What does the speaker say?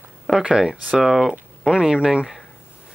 Okay, so one evening,